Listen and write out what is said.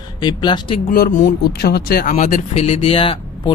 এই প্লাস্টিকগুলোর মূল উৎস হচ্ছে আমাদের ফেলে দেয়া।